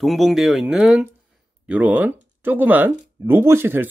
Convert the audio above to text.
동봉되어 있는 이런 조그만 로봇이 될